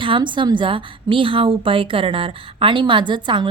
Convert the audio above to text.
ठाम समजा, मी हा उपाय करणार आणि माझं चांगलं.